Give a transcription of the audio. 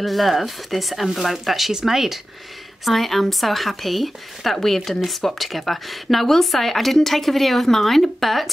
Love this envelope that she's made. I am so happy that we have done this swap together. Now I will say I didn't take a video of mine, but